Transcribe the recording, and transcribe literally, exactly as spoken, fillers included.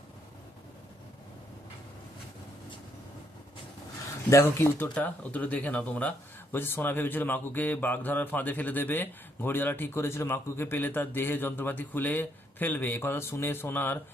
দেখো কি উত্তরটা, উত্তরটা দেখে নাও তোমরা। বলছে সোনা ভেবেছিল মাকুকে বাঘ ধরার ফাঁদে ফেলে দেবে। ঘড়িওয়ালা ঠিক করেছিল মাকুকে পেলে তার দেহে যন্ত্রপাতি খুলে ফেলবে। কথা শুনে সোনার।